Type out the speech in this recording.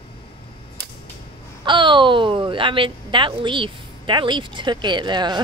Oh, I mean, that leaf took it though.